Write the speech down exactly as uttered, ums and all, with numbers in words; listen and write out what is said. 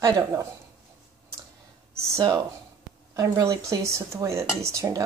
I don't know. So I'm really pleased with the way that these turned out.